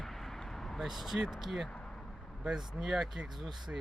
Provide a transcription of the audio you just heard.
Без щітки, без ніяких зусиль.